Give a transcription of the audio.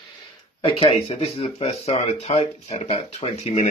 Okay, so this is the first cyanotype. It's had about 20 minutes.